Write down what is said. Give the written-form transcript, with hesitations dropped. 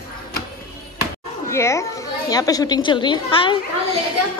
ये है, यहाँ पे शूटिंग चल रही है। हाय।